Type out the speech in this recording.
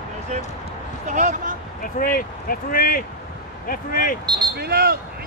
Referee! Referee! Referee! Spillet!